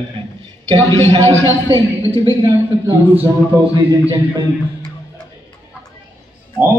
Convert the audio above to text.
Can we Dr. have Aisha Singh with a big round of applause. Huge round of applause, ladies and gentlemen? All